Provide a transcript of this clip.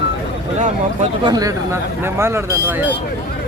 మా పట్టుకొని లీటర్ నేను మాట్లాడతాను రాయా.